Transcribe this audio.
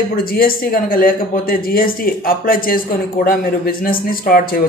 ఇప్పుడు GST కనుక లేకపోతే GST apply చేసుకొని కూడా మీరు బిజినెస్ని స్టార్ట్ చేయవచ్చు.